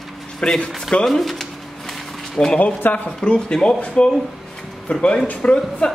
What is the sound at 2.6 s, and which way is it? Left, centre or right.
Speech, left.